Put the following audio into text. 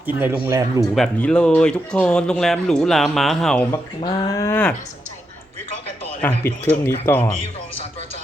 กินในโรงแรมหรูแบบนี้เลย ทุกคนโรงแรมหรูหราหมาเห่ามากๆอ่ะปิดเครื่องนี้ก่อน